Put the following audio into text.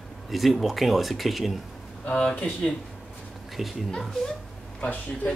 Is it walking or is it cage in? Cage in. Cage in. But she can.